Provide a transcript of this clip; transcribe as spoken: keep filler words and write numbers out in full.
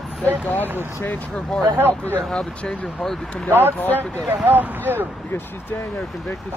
That God will change her heart and help her to have a change of heart to come down and talk with us. To help you. Because she's standing there convicted.